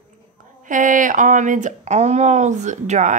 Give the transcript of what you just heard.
Hey, it's almost dry.